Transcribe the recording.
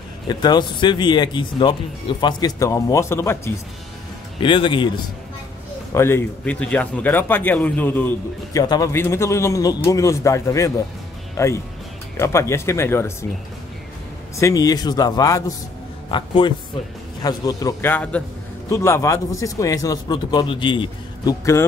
Então, se você vier aqui em Sinop, eu faço questão, almoça no Batista. Beleza, guerreiros? Olha aí, o peito de aço no lugar. Eu apaguei a luz do aqui, ó, tava vendo muita luz, luminosidade, tá vendo? Aí, eu apaguei, acho que é melhor assim, ó. Semi-eixos lavados, a coifa que rasgou trocada, tudo lavado. Vocês conhecem o nosso protocolo do câmbio.